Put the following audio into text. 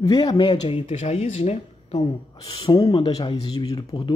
Ver a média entre as raízes, né? Então, a soma das raízes dividido por 2.